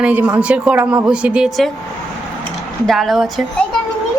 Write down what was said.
এই যে মাংসের কড়া মা বসিয়ে দিয়েছে, ডালও আছে।